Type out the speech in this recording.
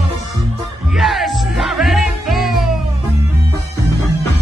Y es Laberinto.